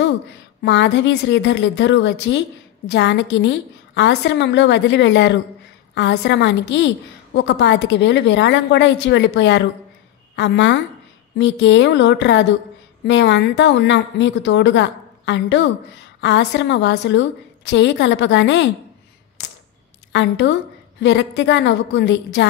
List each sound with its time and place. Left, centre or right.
0.0 s speech: left
20.1 s a woman's voice: left